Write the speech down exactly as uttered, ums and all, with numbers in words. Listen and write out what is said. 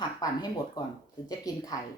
ผักปั่นให้หมดก่อน ถึงจะกินไข่